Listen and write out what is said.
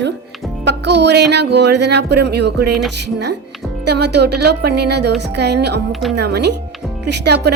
పక్క ఊరైన గోవర్ధనాపురం యువకుడైన చిన్న తమ తోటలో పండిన దోసకాయల్ని అమ్ముకుందామని కృష్ణాపురం.